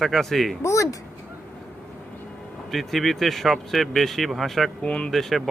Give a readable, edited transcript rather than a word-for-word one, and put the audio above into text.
কাছাকাছি। বুধ। পৃথিবীতে সবচেয়ে বেশি ভাষা কোন দেশে?